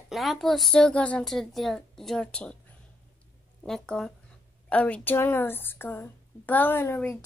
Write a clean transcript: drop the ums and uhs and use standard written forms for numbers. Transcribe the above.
An apple still goes onto your team. Nickel. A rejoiner's going. Bo and a.